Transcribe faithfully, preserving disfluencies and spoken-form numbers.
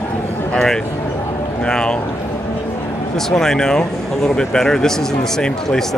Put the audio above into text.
All right, now this one I know a little bit better. This is in the same place that